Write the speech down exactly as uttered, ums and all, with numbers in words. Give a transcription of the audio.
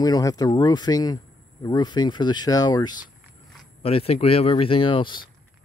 We don't have the roofing, the roofing for the showers, but I think we have everything else.